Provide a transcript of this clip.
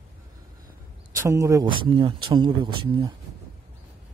1950년, 1950년.